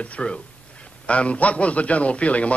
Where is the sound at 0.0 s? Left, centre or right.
Left.